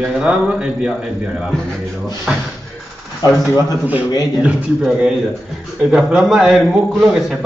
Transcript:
Diagrama, el diagrama, no. A ver si vas a tu peor que ella. Yo estoy peor que ella. El diafragma es el músculo que separa.